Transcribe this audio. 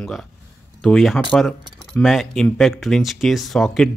तो यहाँ पर मैं इम्पैक्ट रिंच के सॉकेट